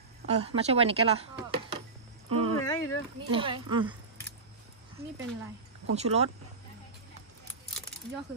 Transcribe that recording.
เออ มาช่วยไว้นี่แกเหรอ นี่ใช่ไหม นี่เป็นอะไร ผงชูรส ย่อคือ